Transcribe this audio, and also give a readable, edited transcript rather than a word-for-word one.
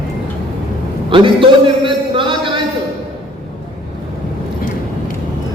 आणि तो निर्णय कुणाला करायचा?